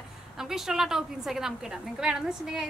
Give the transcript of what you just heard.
നമുക്ക് ഇഷ്ടമുള്ള ടോപ്പിങ്സ് ഒക്കെ നമുക്ക് ഇടാം. നിങ്ങൾക്ക് വേണമെന്ന് വെച്ചിട്ടുണ്ടെങ്കിൽ.